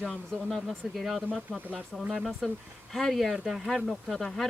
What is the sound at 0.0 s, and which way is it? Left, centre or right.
Speech, centre.